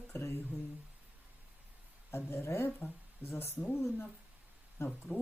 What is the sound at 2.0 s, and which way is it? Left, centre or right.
A woman's voice, left.